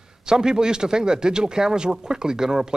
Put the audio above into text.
Some people used to think that digital cameras were quickly going to replace